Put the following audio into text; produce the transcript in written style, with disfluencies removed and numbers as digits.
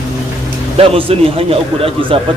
Da mun sani hanya uku da ake sa.